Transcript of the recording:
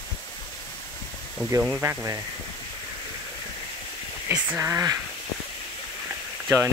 Ông kia ông mới vác về. Trời.